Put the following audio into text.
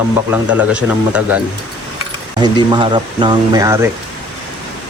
Tambak lang talaga siya ng matagal. Hindi maharap ng may-ari.